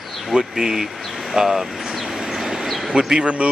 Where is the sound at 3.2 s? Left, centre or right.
Right.